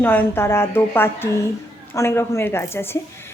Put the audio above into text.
নয়নতারা, দোপাটি, অনেক রকমের গাছ আছে।